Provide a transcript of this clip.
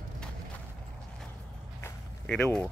It all.